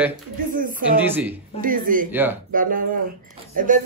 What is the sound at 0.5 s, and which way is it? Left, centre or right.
Speech, right.